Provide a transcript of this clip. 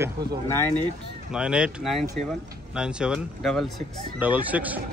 98 98 97 97 66 66।